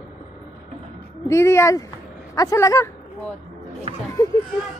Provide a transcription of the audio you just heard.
दीदी आज अच्छा लगा? बहुत एकदम।